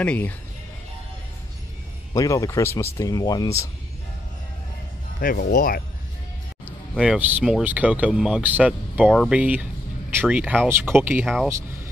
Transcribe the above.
Many. Look at all the Christmas themed ones. They have a lot. They have S'mores Cocoa Mug Set, Barbie, Treat House, Cookie House.